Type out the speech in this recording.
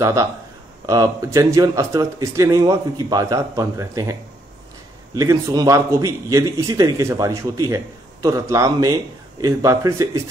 ज्यादा जनजीवन अस्त व्यस्त इसलिए नहीं हुआ क्योंकि बाजार बंद रहते हैं। लेकिन सोमवार को भी यदि इसी तरीके से बारिश होती है तो रतलाम में एक बार फिर से।